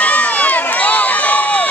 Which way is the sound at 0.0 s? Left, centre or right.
Left.